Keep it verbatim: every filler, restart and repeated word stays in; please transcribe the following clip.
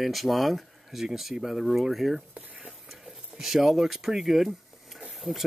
Inch long, as you can see by the ruler here. The shell looks pretty good. Looks